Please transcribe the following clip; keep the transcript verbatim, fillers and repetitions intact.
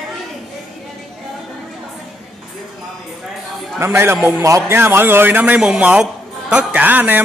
Năm nay là mùng một nha mọi người, năm nay mùng một. Tất cả anh em.